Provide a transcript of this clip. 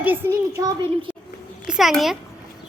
Ebesinin nikahı benimki. Bir saniye.